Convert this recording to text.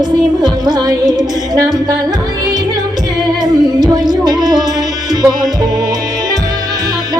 สีเมืองใหม่ น้ำตาไหลลงแก้มย้อยย้อยบอนโอ นาค